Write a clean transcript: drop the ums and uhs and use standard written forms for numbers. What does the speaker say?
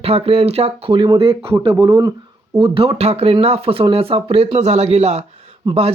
ठाकरे यांच्या खोलीमध्ये खोटं बोलून उद्धव ठाकरेंना फसवण्याचा प्रयत्न झाला गेला.